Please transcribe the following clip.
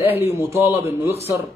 الأهلي مطالب انه يخسر.